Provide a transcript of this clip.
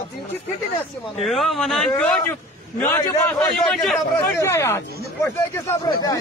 یِم چھِ فِٹنٮ۪س یِمن۔ ہے، وَنان کیٛاہ چھُکھ؟ مےٚ حظ چھُ باسان، یِمن چھِ أڑجے آز۔ یہِ پوشہِ أکِس نفرَس۔